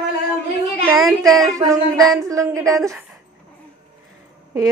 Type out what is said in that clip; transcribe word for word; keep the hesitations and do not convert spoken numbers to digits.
Dance dance lungi dance lungi dance.